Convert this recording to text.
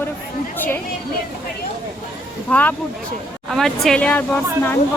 করে ফুটছে, ভাপ উঠছে। আমার ছেলে আর বর স্নান।